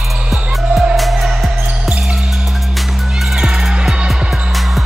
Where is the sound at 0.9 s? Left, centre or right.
Centre.